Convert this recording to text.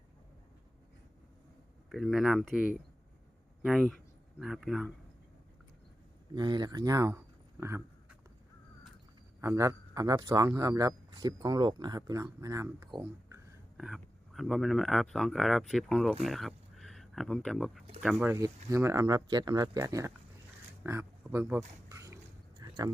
เป็นแม่น้ำที่ ใหญ่นะครับพี่น้อง ใหญ่แล้วก็ยาวนะครับ อันดับ2หรืออันดับ10ของโลกนะครับพี่น้องแม่น้ำโขง นะครับคันว่ามันอันดับ2กับอันดับ10ของโลกนี่แหละครับ คันผมจำบ่ได้ผิดคือมันอันดับ7อันดับ8นี่แหละ นะครับเบิ่งพอ จำ